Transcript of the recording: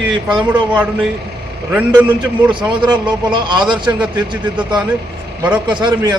ఈ 13వ వార్డుని 2 నుంచి 3 సంవత్సరాల లోపల ఆదర్శంగా తీర్చిదిద్దుతా అని మరొక్కసారి మీ.